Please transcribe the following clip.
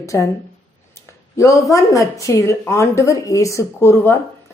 10. யோவான் நற்செய்தியில் ஆண்டவர் இயேசு கூறுவார்.